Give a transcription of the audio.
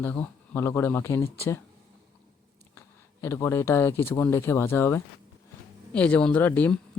দেখো ভালো করে মাখিয়ে নিচ্ছে। এরপরে এটা কিছুক্ষণ রেখে ভাজা হবে। এই যে বন্ধুরা ডিম।